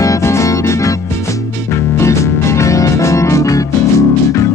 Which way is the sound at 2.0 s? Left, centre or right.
Left.